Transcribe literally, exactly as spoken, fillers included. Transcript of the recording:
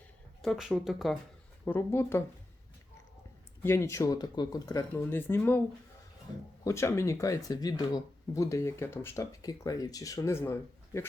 Так що така робота. Я нічого такого конкретного не знімав. Хоча, мені кажеться, відео буде, як я там штапики клеїв, чи що, не знаю. Якщо